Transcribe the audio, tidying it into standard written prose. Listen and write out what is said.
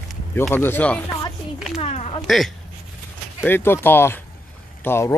Yuav qhov ntawd xwb. Peb tuaj tos, tos.